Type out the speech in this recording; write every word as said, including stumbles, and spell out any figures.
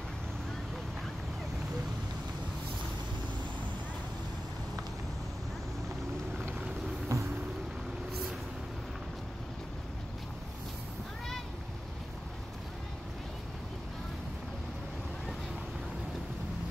(no speech)